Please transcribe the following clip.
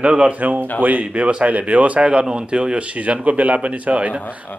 गर्थ्यौँ, कोही व्यवसायले व्यवसाय गर्नुहुन्थ्यो। यो सिजनको बेला पनि छ होइन।